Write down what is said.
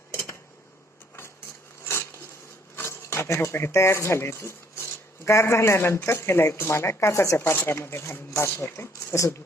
आता हे काही तयार झालंय दूध. गार झाल्यानंतर ह्याला तुम्हाला काचाच्या पात्रामध्ये घालून दाखवते कसं दूध.